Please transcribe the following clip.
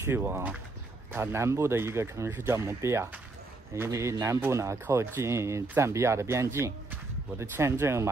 去往它南部的一个城市叫姆比亚，因为南部呢靠近赞比亚的边境，我的签证马。